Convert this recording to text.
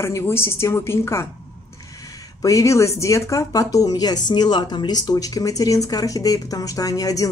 Корневую систему пенька. Появилась детка, потом я сняла там листочки материнской орхидеи, потому что они один